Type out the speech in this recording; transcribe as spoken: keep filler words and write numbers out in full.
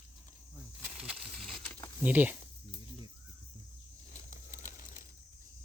นี่ดิ